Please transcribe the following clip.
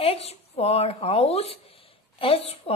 H for house, H for